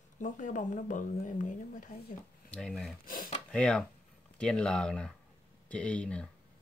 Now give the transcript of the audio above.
Mốt cái bông nó bự em nghĩ nó mới thấy được. Đây nè, thấy không? Chữ L nè, chữ Y nè.